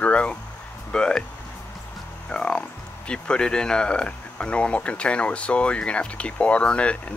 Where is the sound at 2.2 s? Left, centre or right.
Centre.